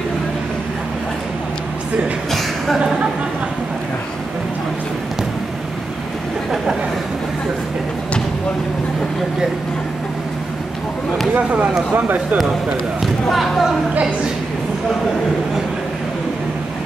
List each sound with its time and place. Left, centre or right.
11.3 s speech: right
11.9 s speech: right
13.0 s speech: centre